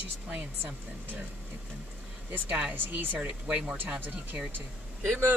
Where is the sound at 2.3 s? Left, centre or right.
Right.